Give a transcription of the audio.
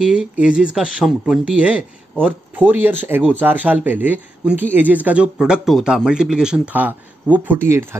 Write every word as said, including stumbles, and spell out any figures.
के एजेस का सम ट्वेंटी है और four years ago, चार साल पहले उनकी एजेस का जो प्रोडक्ट होता, मल्टीप्लिकेशन था, वो फोर्टी एट था।